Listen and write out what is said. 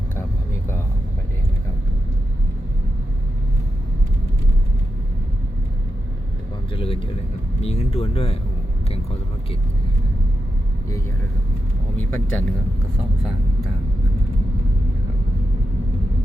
ครับอันนี้ก็ไฟแดงนะครับ ความเจริญเยอะเลยครับ มีเงินด่วนด้วย โอ้แก่งคอยธุรกิจ เยอะแยะเลยครับอ๋อมีปั้นจันทร์ครับก็ซ่อมสร้างต่างๆนะครับ